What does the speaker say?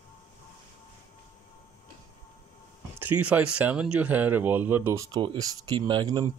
357 जो है रिवॉल्वर दोस्तों, इसकी मैग्नम।